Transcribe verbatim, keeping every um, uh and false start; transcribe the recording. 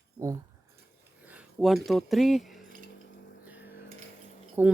Oh. One, two, three. Kung